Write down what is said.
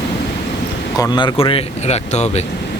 Corner করে রাখতে হবে।